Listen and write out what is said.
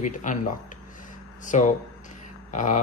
It unlocked. So.